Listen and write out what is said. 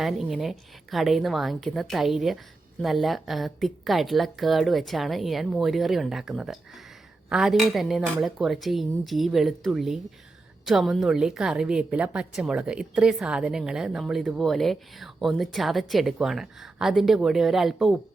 ഞാൻ ഇങ്ങനെ കടയിൽ നിന്ന് വാങ്ങിക്കുന്ന തൈര് നല്ല തിക്കായിട്ടുള്ള കേട് വെച്ചാണ് ഞാൻ മോരുകറി ഉണ്ടാക്കുന്നത്. ആദ്യമേ തന്നെ നമ്മൾ കുറച്ച് ഇഞ്ചി, വെളുത്തുള്ളി, ചുമന്നുള്ളി, കറിവേപ്പില, പച്ചമുളക് ഇത്രയും സാധനങ്ങൾ നമ്മളിതുപോലെ ഒന്ന് ചതച്ചെടുക്കുവാണ്. അതിന്റെ കൂടെ ഒരല്പം ഉപ്പ്.